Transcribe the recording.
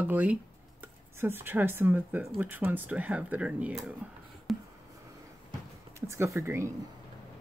Ugly. So let's try some of the, which ones do I have that are new? Let's go for green.